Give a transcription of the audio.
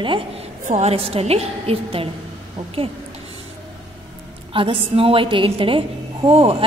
ಫಾರೆಸ್ಟಲ್ಲಿ ಇರ್ತಾಳೆ. ಓಕೆ, ಆಗ snow white ಹೇಳ್ತಾಳೆ, "Oh.